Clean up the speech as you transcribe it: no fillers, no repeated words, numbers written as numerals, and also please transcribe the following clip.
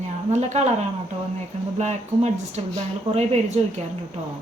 നല്ല കളറാണ് കേട്ടോ വന്നേക്കുന്നത്. ബ്ലാക്കും അഡ്ജസ്റ്റബിൾ ബാങ്കിൾ കുറേ പേര് ചോദിക്കാറുണ്ട് കേട്ടോ.